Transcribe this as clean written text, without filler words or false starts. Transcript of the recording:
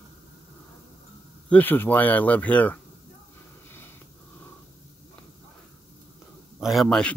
This is why I live here. I have my